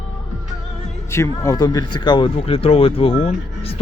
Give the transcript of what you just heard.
Чим автомобіль цікавий, двохлітровий двигун.